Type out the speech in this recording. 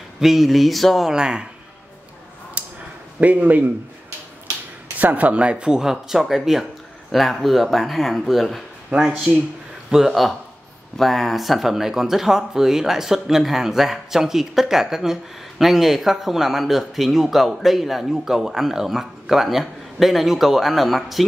Vì lý do là bên mình sản phẩm này phù hợp cho cái việc là vừa bán hàng vừa livestream vừa ở, và sản phẩm này còn rất hot với lãi suất ngân hàng giảm, trong khi tất cả các ngành nghề khác không làm ăn được thì nhu cầu đây là nhu cầu ăn ở mặc các bạn nhé. Đây là nhu cầu ăn ở mặc. Chính.